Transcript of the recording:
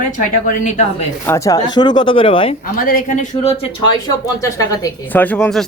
6টা করে নিতে হবে। আচ্ছা, শুরু কত করে ভাই? আমাদের এখানে শুরু হচ্ছে 650 টাকা থেকে। 650।